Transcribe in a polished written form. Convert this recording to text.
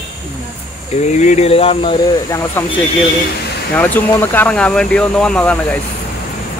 ഈ വീഡിയോയിൽ കാണുന്നവർ ഞങ്ങളെ സംശയിക്കരുത്. ഞങ്ങൾ ചുമ്മാ ഒന്ന് കറങ്ങാൻ വേണ്ടി ഒന്ന് വന്നതാണ് ഗൈസ്.